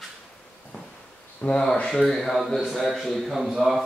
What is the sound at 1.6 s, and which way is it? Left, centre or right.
Speech, centre.